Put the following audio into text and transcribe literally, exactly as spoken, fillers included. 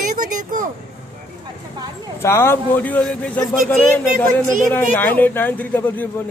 देखो देखो। सांप गोटी वाले भी संपर्क करें, न डरे न डराए। Nine eight nine three double three four.